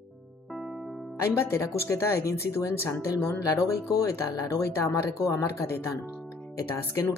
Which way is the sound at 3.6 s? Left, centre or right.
Left.